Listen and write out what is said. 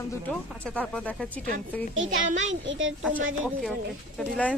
দুটো। আচ্ছা, তারপর দেখাচ্ছি ট্রেন থেকে। এটা আমার, এটা তোমাদের। ওকে ওকে, রিলায়েন্স।